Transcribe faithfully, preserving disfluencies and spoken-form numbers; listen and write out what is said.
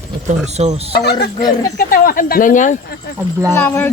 Ito, sauce. Nanya? Flower.